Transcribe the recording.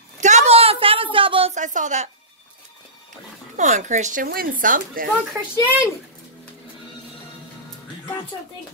Doubles! That was doubles. I saw that. Come on, Christian. Win something. Come on, Christian. Got something.